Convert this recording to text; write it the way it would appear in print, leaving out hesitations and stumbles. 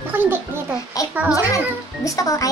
Ako hindi, dito. Eh, minsan naman, gusto ko,